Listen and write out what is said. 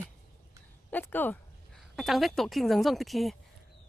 Let's go. A chang vek tawh khing zawng zawng te khi.